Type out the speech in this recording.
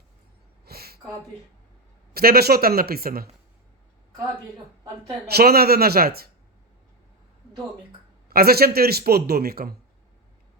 Кабель. В тебе що там написано? Кабель, антенна. Що надо нажать? Домик. А зачем ты говоришь «под домиком»?